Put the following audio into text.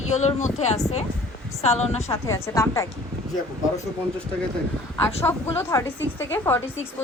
ইয়েলোর মধ্যে আছে, সালোনার সাথে আছে। দামটা কি? জি আপু, 1250 টাকায় থাকবে। আর সবগুলো 36 থেকে 46।